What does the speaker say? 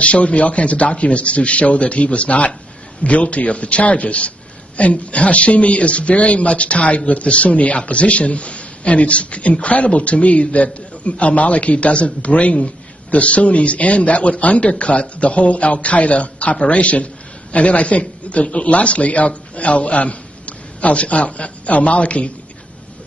Showed me all kinds of documents to show that he was not guilty of the charges. And Hashimi is very much tied with the Sunni opposition, and it's incredible to me that al-Maliki doesn't bring the Sunnis in. That would undercut the whole al-Qaeda operation. And then I think, lastly, al-Maliki